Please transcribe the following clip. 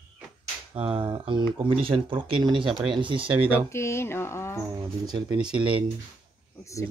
Ang combination procaine man ni siya, pre anesthesia bitaw. Procaine, oo. Oh, benzyl penicillin.